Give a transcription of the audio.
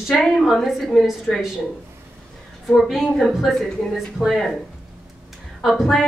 Shame on this administration for being complicit in this plan. A plan.